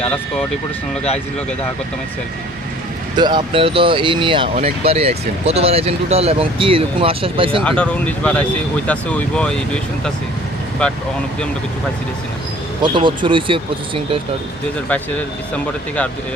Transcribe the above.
আর আজকে ডেপুটেশন লগে আইজির লগে দেখা করতাম আইছি আর কি। তো আপনারা তো এই নিয়ে অনেকবারই আইছেন, কতবার আইছেন টোটাল এবং কি কোনো আশ্বাস পাইছেন কি? 18-19 বার আইছি, ওইতাছে হইব এই দুই শুনতাছি, বাট অন অব্দি আমরা কিছু পাইছি টাইছি না। কত বছর হয়েছে প্রসেসিংটা স্টার্ট? 2022-এর ডিসেম্বরের থেকে আর।